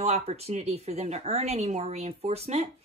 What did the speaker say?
opportunity for them to earn any more reinforcement.